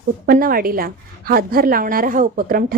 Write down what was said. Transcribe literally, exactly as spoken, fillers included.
उत्पन्नवाढीला हातभार लावणारा हा उपक्रम.